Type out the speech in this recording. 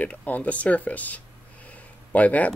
On the surface. By that